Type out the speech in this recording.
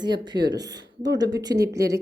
Yapıyoruz. Burada bütün ipleri